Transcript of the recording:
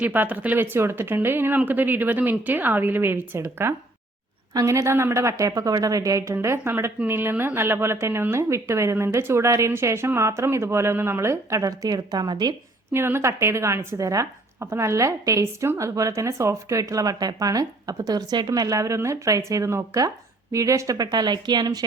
ഈ പാത്രത്തിൽ വെച്ച് കൊടുത്തിട്ടുണ്ട്. ഇനി നമുക്കിതൊരു 20 മിനിറ്റ് ആവിയിൽ വേവിച്ചെടുക്കാം. അങ്ങനെ ഇതാ നമ്മുടെ വട്ടയപ്പൊക്കെ ഇവിടെ റെഡി ആയിട്ടുണ്ട്. നമ്മുടെ ടിന്നിൽ നിന്ന് നല്ലപോലെ തന്നെ ഒന്ന് വിട്ട് വരുന്നുണ്ട്. ചൂടാറിയതിന് ശേഷം മാത്രം ഇതുപോലെ ഒന്ന് നമ്മൾ അടർത്തിയെടുത്താൽ മതി. ഇനി ഇതൊന്ന് കട്ട് ചെയ്ത് കാണിച്ചു തരാം. അപ്പോൾ നല്ല ടേസ്റ്റും അതുപോലെ തന്നെ സോഫ്റ്റും ആയിട്ടുള്ള വട്ടയപ്പാണ്. അപ്പോൾ തീർച്ചയായിട്ടും എല്ലാവരും ഒന്ന് ട്രൈ ചെയ്ത് നോക്കുക. വീഡിയോ ഇഷ്ടപ്പെട്ടാൽ ലൈക്ക് ചെയ്യാനും